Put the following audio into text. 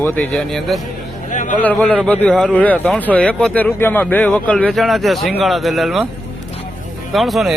હોતી છે એની અંદર. કલર બલર બધું સારું છે. 371 રૂપિયામાં બે વકલ વેચાણા છે સિંગાળા દલાલમાં. 300.